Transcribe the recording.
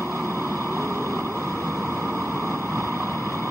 (no speech)